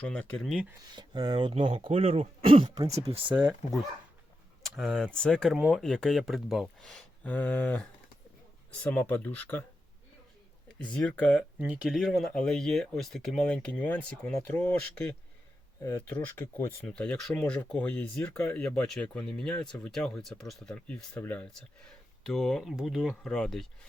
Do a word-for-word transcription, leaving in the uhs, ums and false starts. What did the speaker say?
Що на кермі е, одного кольору, в принципі, все good. Е, Це кермо, яке я придбав. Е, Сама подушка. Зірка нікелірована, але є ось такий маленький нюансик, вона трошки, е, трошки коцнута. Якщо, може, в кого є зірка, я бачу, як вони міняються, витягуються просто там і вставляються, то буду радий.